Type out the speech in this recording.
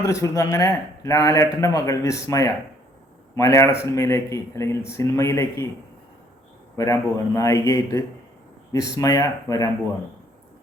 തൃശ്ശൂരിൽ നിന്ന്. അങ്ങനെ ലാലേട്ടന്റെ മകൾ വിസ്മയ മലയാള സിനിമയിലേക്ക് അല്ലെങ്കിൽ സിനിമയിലേക്ക് വരാൻ പോവുകയാണ്. നായികയായിട്ട് വിസ്മയ വരാൻ പോവുകയാണ്.